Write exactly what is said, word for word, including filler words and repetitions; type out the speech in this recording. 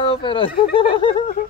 Pero...